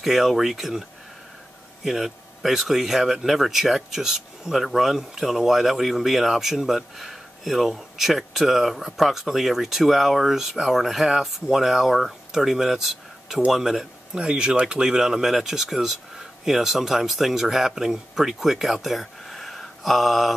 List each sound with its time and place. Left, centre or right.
0.0 s speech: centre
1.9 s speech: centre
14.1 s speech: centre